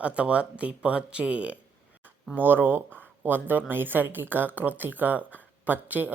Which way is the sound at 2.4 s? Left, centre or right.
Right.